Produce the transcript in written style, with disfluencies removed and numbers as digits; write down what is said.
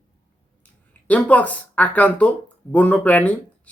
mpox আক্রান্ত বন্যপ্রাণী,